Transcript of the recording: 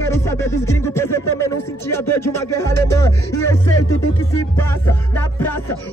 Quero saber dos gringos, pois eu também não senti a dor de uma guerra alemã. E eu sei tudo que se passa na praça.